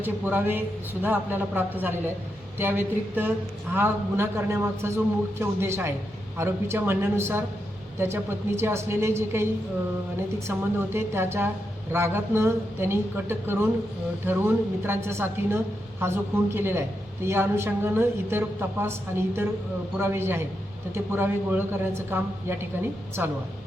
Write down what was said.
पुरावे सुद्धा आपल्याला प्राप्त झालेले आहेत. त्या व्यतिरिक्त हा गुन्हा करण्यामागचा जो मुख्य उद्देश आहे, आरोपीच्या म्हणण्यानुसार त्याच्या पत्नीचे असलेले जे काही अनैतिक संबंध होते, त्याच्या रागातनं त्यांनी कट करून ठरवून मित्रांच्या साथीनं हा जो खून केलेला आहे, तर या अनुषंगानं इतर तपास आणि इतर पुरावे जे आहेत, तर ते पुरावे गोळा करण्याचं काम या ठिकाणी चालू आहे.